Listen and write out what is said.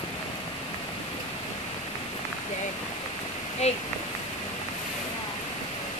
Ei.